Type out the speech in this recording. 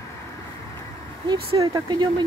И все, и так идем.